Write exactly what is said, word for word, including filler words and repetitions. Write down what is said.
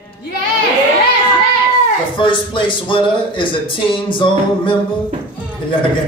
Yes, yes, yes. The first place winner is a Teen Zone member.